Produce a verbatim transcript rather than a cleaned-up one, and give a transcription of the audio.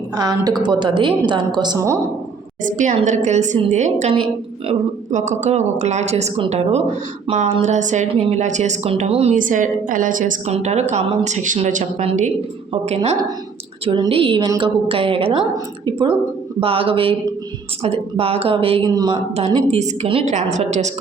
అంటుకుపోతుంది. దానికోసము రెసిపీ అందరికి తెలిసిందే, కానీ ఒక్కొక్కరు ఒక్కొక్కలా చేసుకుంటారు. మా ఆంధ్ర సైడ్ మేము ఇలా చేసుకుంటాము, మీ సైడ్ ఎలా చేసుకుంటారో కామెంట్ సెక్షన్లో చెప్పండి, ఓకేనా? చూడండి, ఈవెన్గా కుక్ అయ్యాయి కదా. ఇప్పుడు బాగా వే అదే బాగా వేగిన దాన్ని తీసుకొని ట్రాన్స్ఫర్ చేసుకో.